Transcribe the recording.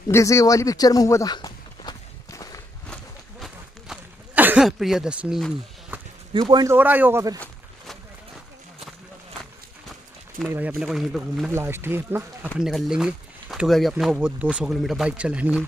जैसे कि वाली पिक्चर में हुआ था। प्रियदर्शनी व्यू पॉइंट तो और आगे होगा फिर। नहीं भाई अपने को यहीं पे घूमना लास्ट है अपना, अपन निकल लेंगे क्योंकि अभी अपने को बहुत 200 किलोमीटर बाइक चलानी है।